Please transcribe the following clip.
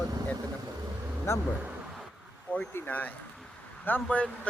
Ito na po. Number 49. Number